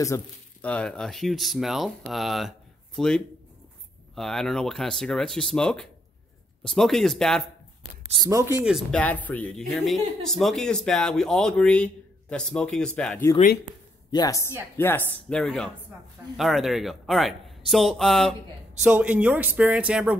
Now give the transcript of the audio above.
Is a huge smell. Philippe, I don't know what kind of cigarettes you smoke, but smoking is bad. Smoking is bad for you. Do you hear me? Smoking is bad. We all agree that smoking is bad. Do you agree? Yes. Yeah. Yes. There we go. I don't smoke, so. All right. There you go. All right. So in your experience, Amber,